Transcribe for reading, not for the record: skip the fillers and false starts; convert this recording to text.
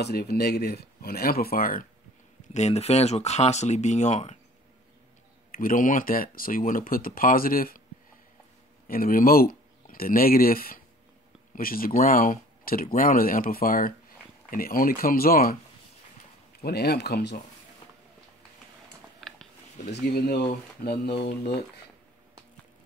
Positive and negative on the amplifier, then the fans will constantly be on. We don't want that, so you want to put the positive in the remote, the negative, which is the ground, to the ground of the amplifier, and it only comes on when the amp comes on. But let's give it another little look.